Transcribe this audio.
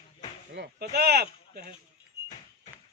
Pratap.